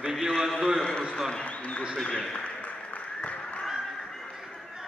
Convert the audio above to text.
Победил Оздоев Руслан, Ингушетия.